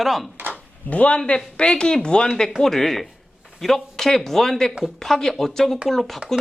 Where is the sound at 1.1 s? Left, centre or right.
Left.